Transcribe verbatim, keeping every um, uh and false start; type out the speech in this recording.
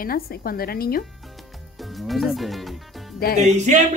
Cuando era niño? Novenas de... De, de diciembre.